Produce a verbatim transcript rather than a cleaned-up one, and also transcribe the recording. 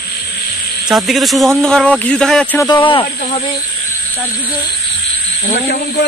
চারদিকে তো শুধু অন্ধকার বাবা, কিছু দেখা যাচ্ছে না তো বাবা। হবে চারদিকে। কেমন করে।